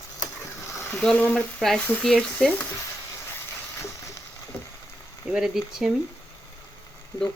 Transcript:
জল আমার প্রায় শুকিয়ে এসছে। এবারে দিচ্ছি আমি 2।